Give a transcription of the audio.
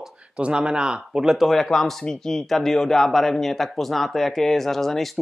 To znamená, podle toho, jak vám svítí ta dioda barevně, tak poznáte, jaký je zařazený.